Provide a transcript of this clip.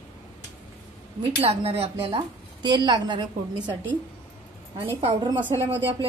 मीठ लागणार आहे आपल्याला, तेल लागणार आहे फोडणीसाठी आणि पावडर मसाल्यामध्ये आपल्याला.